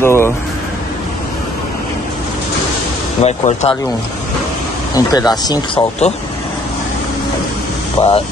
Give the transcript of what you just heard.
Vai cortar ali um pedacinho que faltou. Pra